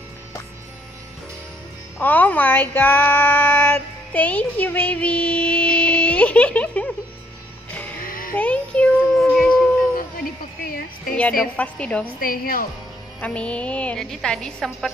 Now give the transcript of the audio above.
Oh my God. Thank you, baby. Thank you. Semoga suka kakak dipakai ya. Stay safe. Iya Dong, pasti dong. Stay healthy. Amin. Jadi tadi sempet.